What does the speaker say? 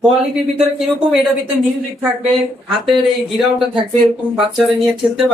কোয়ালিটির ভিতরে কিরকম, এটার ভিতরে মিউজিক থাকবে, হাতের এই গিরাওটা থাকবে, এরকম বাচ্চারা নিয়ে খেলতে।